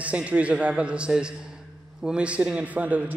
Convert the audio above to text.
St. Teresa of Avila says, when we're sitting in front of